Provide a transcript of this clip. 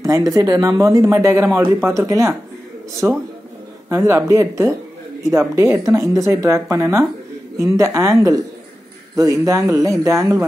நான் இந்த சைடு நம்ம வந்து இந்த மாதிரி டயக்ராம் ஆல்ரெடி பார்த்துருக்கோம் இல்லையா? ஸோ நான் வந்து அப்படியே எடுத்து இதை அப்படியே எடுத்து நான் இந்த சைடு ட்ராக் பண்ணேன்னா இந்த ஆங்கிள், அதாவது இந்த ஆங்கிள் இல்லை, இந்த ஆங்கிள்.